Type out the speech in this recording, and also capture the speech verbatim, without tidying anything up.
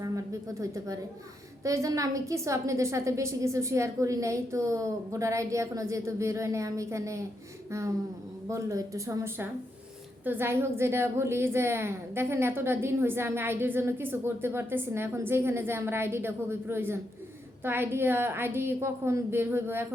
আমার বিপদ হইতে পারে। তো এই জন্য আমি কিছু আপনাদের সাথে বেশি কিছু শেয়ার করি নাই। তো ভোটার আইডি এখনও যেহেতু বের হয় নাই, আমি এখানে বললো একটু সমস্যা। তো যাই হোক, যেটা বলি যে দেখেন এতটা দিন হয়েছে আমি আইডির জন্য কিছু করতে পারতেছি না। এখন যেখানে যায় আমার আইডিটা খুবই প্রয়োজন। তো আইডি আইডি কখন বের হইব এখন।